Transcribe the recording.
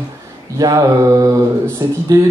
Il y a cette idée.